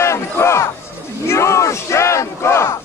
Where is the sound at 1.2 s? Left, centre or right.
Left.